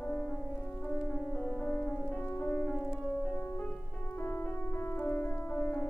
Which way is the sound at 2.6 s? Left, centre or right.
Centre.